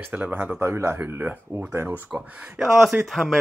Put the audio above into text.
Vähän tota ylähyllyä uuteen uskoon. Ja sittenhän me